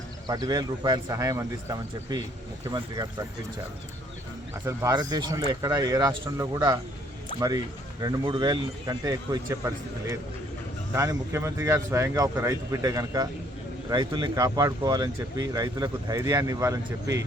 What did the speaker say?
10,000 రూపాయల సహాయం అందిస్తామని చెప్పి ముఖ్యమంత్రి గారు ప్రకటించారు. అసలు భారతదేశంలో ఎక్కడా ఏ రాష్ట్రంలో కూడా మరి 2-3 వేలు కంటే ఎక్కువ ఇచ్చే పరిస్థితి లేదు. కానీ ముఖ్యమంత్రి గారు స్వయంగా ఒక రైతు బిడ్డ కనుక రైతుల్ని కాపాడుకోవాలని చెప్పి, రైతులకు ధైర్యాన్ని ఇవ్వాలని చెప్పి.